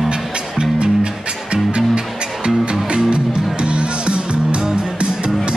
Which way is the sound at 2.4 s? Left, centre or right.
Right.